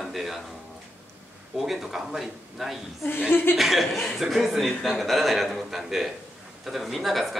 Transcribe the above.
んで、方言とかあんまりないですね。それクイズになんかならないなと思ったんで、例えばみんなが使